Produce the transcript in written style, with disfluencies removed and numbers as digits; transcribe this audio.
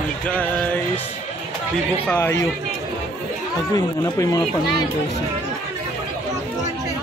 Guys, bibo kayo. Agoy, ano po yung mga panood guys.